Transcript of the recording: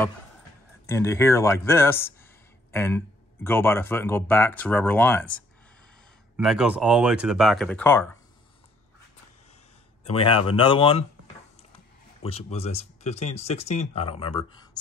Up into here like this and go about a foot and go back to rubber lines. And that goes all the way to the back of the car. Then we have another one, which was this 15, 16? I don't remember.